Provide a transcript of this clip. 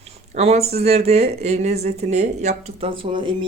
Ama sizler de lezzetini yaptıktan sonra emin.